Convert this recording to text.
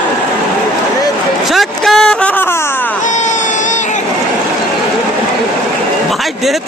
छक्का भाई दे।